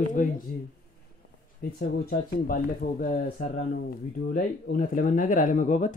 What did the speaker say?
በይ እንጂ። ቤተሰቦቻችን ባለፈው በሰራነው ቪዲዮ ላይ እውነት ለመናገር አለመግባባት።